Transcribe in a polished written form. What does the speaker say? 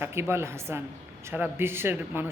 সাকিব আল হাসান সারা বিশ্বের মানুষ।